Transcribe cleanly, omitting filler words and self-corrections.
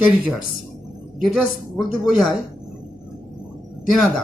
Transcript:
Creditors. ডেটার্স বলতে বোঝায় দেনাদার।